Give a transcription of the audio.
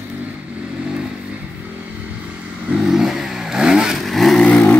(no speech)